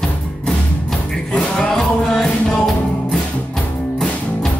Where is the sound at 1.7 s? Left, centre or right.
Centre.